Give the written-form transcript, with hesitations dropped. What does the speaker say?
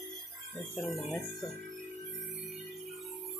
Essere onesto.